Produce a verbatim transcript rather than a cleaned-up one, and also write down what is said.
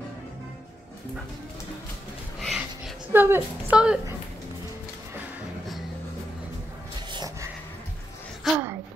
Stop it! Stop it! Hi.